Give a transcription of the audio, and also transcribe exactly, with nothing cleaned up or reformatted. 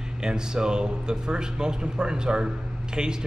And so the first most important are taste.